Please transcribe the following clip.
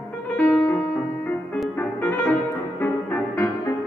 (no speech)